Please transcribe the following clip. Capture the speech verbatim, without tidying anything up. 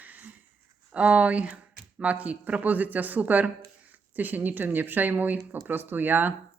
Oj, Mati, propozycja super. Ty się niczym nie przejmuj, po prostu ja.